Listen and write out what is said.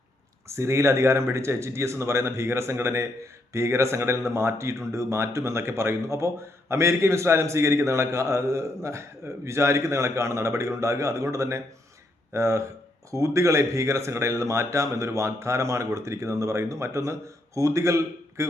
സിറിയയിൽ അധികാരം പിടിച്ച HTS എന്ന് പറയുന്ന ഭീകര സംഘടനയിൽ നിന്ന് മാറ്റിയിട്ടുണ്ട്, മാറ്റുമെന്നൊക്കെ പറയുന്നു. അപ്പോൾ അമേരിക്കയും ഇസ്രായേലും സ്വീകരിക്കുന്ന വിചാരിക്കുന്ന കണക്കാണ് നടപടികളുണ്ടാകുക. അതുകൊണ്ട് തന്നെ ഹൂതികളെ ഭീകര സംഘടനയിൽ നിന്ന് മാറ്റാം എന്നൊരു വാഗ്ദാനമാണ് കൊടുത്തിരിക്കുന്നതെന്ന് പറയുന്നു. മറ്റൊന്ന്, ഹൂതികൾക്ക്